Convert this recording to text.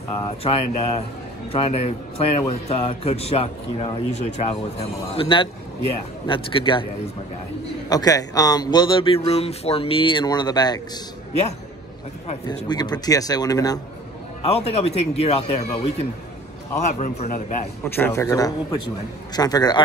Trying to plan it with Coach Shuck. You know, I usually travel with him a lot. With Ned? Yeah. Ned's a good guy. Yeah, he's my guy. Okay. Will there be room for me in one of the bags? Yeah. I could probably fit you in one We could put TSA won't even know. I don't think I'll be taking gear out there, but we can. I'll have room for another bag. We'll try and figure it out. We'll put you in. Try and figure it out.